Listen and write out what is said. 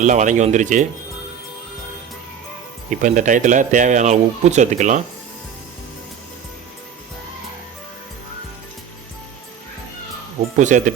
நல்லா வதங்கி வந்துருச்சு. இப்போ இந்த டயத்தில் தேவையான உப்பு சேர்த்துக்கலாம். உப்பு சேர்த்துட்டு.